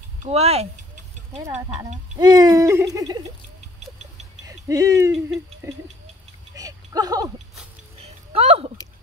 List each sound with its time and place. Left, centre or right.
0.2 s speech: right
2.1 s owl: centre
4.5 s speech: centre
5.6 s owl: centre
6.5 s a sound: centre
8.0 s a sound: right